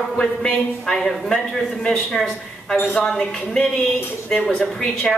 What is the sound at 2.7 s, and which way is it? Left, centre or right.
Speech, left.